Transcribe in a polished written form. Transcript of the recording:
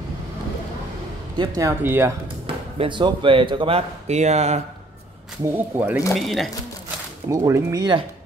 Tiếp theo thì bên shop về cho các bác cái mũ của lính Mỹ này, mũ của lính Mỹ này.